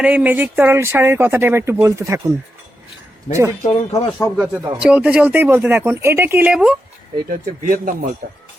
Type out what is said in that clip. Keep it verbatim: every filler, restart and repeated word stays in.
আর এই ম্যাজিক তরল সারের কথাটা এবার একটু বলতে থাকুন। ম্যাজিক তরল খাবার সব গাছে দেওয়া হয়। চলতে চলতেই বলতে থাকুন। এটা কি লেবু? এইটা হচ্ছে ভিয়েতনাম মালটা।